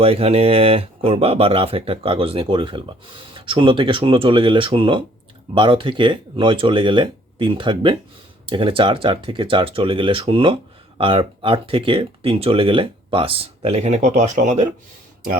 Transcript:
এখানে করবা বা রাফ একটা কাগজ নিয়ে করে ফেলবা। 0 থেকে 0 চলে গেলে 0, 12 থেকে 9 চলে গেলে 3 থাকবে, এখানে 4, 4 থেকে 4 চলে গেলে 0, আর 8 থেকে 3 চলে গেলে 5। তাহলে এখানে কত আসলো আমাদের?